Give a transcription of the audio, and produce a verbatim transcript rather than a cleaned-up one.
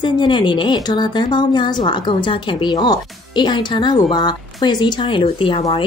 င့်မြင့်တဲ့အနေနဲ့ဒေါ်လာသန်းပေါင်းများစွာအကုန်အကျခံပြီးတော့ A I ဌာနကိုပါဖွဲ့စည်းထားတယ်လို့သိရပါတယ်။